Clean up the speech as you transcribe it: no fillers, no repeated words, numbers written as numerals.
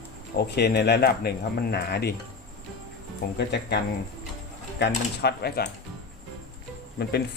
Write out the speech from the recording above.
โอเคในระดับหนึ่งครับมันหนาดิ ผมก็จะกันมันช็อตไว้ก่อน มันเป็น